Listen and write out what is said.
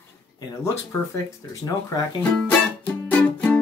And it looks perfect. There's no cracking.